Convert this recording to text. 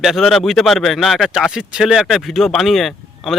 ব্যবসাদাররা বুঝতে পারবে না একটা চাষির ছেলে একটা ভিডিও বানিয়ে আমাদের।